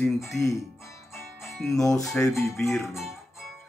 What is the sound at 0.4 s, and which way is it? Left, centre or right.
Speech, left.